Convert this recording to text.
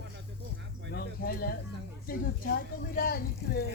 ลองใช้แล้วจะหยุดใช้ก็ไม่ได้นี่คือ